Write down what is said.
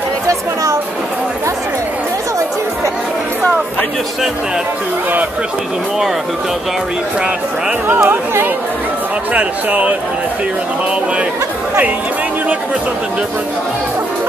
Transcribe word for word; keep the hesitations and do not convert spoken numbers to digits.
And it just went out yesterday. Today's only Tuesday. So I just sent that to uh, Christy Zamora, who does R E Prosper. I don't know whether oh, okay. she'll. I'll try to sell it when I see her in the hallway. Hey, you mean you're looking for something different?